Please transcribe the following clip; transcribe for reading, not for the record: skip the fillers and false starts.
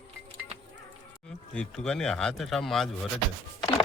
একটুখানি হাতে সব মাছ ভরেছে।